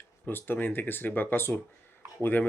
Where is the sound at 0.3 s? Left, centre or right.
Left.